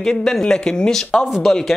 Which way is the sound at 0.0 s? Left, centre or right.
Centre.